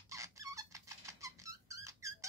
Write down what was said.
(no speech)